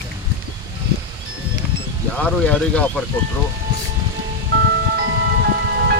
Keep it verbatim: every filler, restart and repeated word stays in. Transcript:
ಯಾರು ಯಾರಿಗೆ ಆಫರ್ ಕೊಟ್ಟರು?